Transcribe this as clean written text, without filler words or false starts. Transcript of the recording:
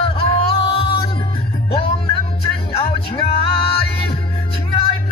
អូនបងនឹងចេញឲ្យឆ្ងាយឆ្ងាយ។